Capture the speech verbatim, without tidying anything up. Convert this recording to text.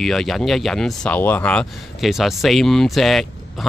啊，忍一忍手啊嚇。其實四五隻。